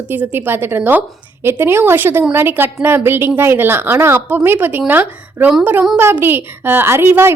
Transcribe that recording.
சுற்றி சுற்றி பார்த்துட்டு இருந்தோம். எத்தனையோ வருஷத்துக்கு முன்னாடி கட்டின பில்டிங் தான் இதெல்லாம். ஆனால் அப்போவுமே பார்த்திங்கன்னா ரொம்ப ரொம்ப அப்படி அறிவாக.